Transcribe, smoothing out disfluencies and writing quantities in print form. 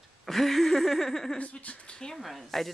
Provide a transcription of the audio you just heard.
Switched cameras. I did.